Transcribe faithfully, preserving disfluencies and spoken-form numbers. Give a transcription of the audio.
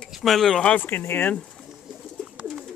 It's my little Hopkin hen.